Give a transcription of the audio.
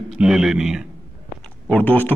ले लेनी है। और दोस्तों।